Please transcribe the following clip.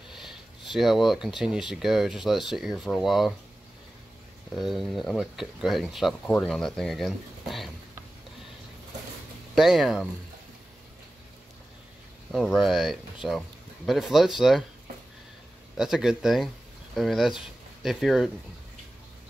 See how well it continues to go. Just let it sit here for a while. And I'm going to go ahead and stop recording on that thing again. Bam. Bam! Alright, so, but it floats though. That's a good thing. I mean, that's, if you're